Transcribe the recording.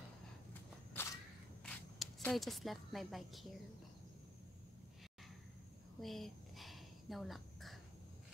So I just left my bike here with no lock.